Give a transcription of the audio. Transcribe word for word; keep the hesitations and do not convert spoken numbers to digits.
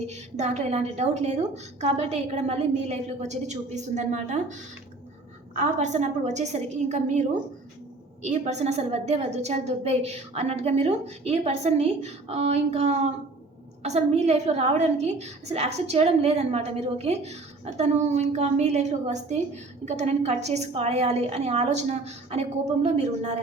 దాంట్లో ఎలాంటి డౌట్ లేదు. కాబట్టి ఇక్కడ మళ్ళీ మీ లైఫ్లోకి వచ్చేది చూపిస్తుంది అనమాట. ఆ పర్సన్ అప్పుడు వచ్చేసరికి ఇంకా మీరు ఈ పర్సన్ అసలు వద్దే వద్దు, చాలా దుబ్బే అన్నట్టుగా మీరు ఈ పర్సన్ని ఇంకా అసలు మీ లైఫ్లో రావడానికి అసలు యాక్సెప్ట్ చేయడం లేదనమాట మీరు. ఓకే, తను ఇంకా మీ లైఫ్లోకి వస్తే ఇంకా తనని కట్ చేసి పాడేయాలి అనే ఆలోచన, అనే కోపంలో మీరు ఉన్నారు.